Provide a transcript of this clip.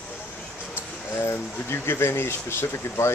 And would you give any specific advice?